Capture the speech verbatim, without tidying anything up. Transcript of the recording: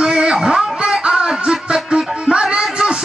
होंगे आज तक मरे।